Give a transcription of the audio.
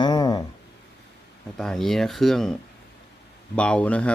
หน้าตาอย่างนี้นะเครื่องเบานะครับ